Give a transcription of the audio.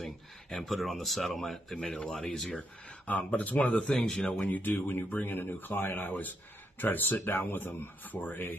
And put it on the settlement. It made it a lot easier. But it's one of the things, you know, when you bring in a new client, I always try to sit down with them for a